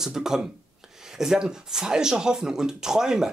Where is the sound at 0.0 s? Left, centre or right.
Centre.